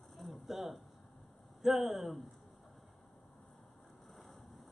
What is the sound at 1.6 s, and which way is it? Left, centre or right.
Speech, centre.